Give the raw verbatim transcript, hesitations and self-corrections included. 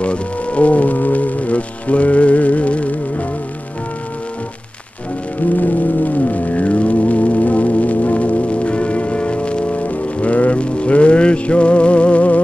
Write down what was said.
But only a slave to you. Temptation.